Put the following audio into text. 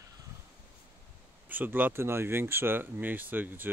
Przed laty największe miejsce, gdzie